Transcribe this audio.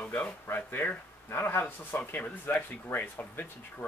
Logo right there. Now I don't have this on camera. This is actually great. It's called Vintage.